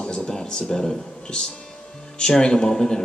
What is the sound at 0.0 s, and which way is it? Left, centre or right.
Music, left.